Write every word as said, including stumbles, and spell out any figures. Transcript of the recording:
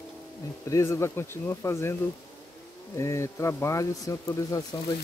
A empresa ela continua fazendo é, trabalho sem autorização da